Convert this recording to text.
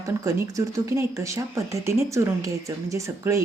आपण कणिक चुरतो की नाही तशा पद्धतीने चुरून घ्यायचं, म्हणजे सगळं.